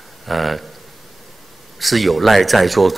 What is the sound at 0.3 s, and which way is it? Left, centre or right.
Speech, centre.